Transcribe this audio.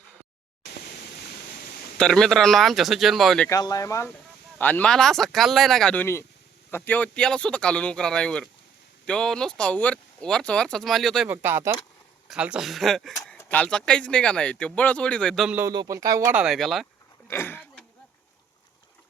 तर मित्रांनो, आमच्या सचिन भाऊने काढलाय माल आणि माल असा काढलाय ना का दोन्ही, तर तो त्याला सुद्धा घालून उकरा नाही वर. तो नुसता वरचा वरचाच माल येतोय फक्त हातात, खालचा खालचा काहीच नाही का नाही. तो बळच ओढीतोय, दम लावलो पण काय वडा नाही त्याला.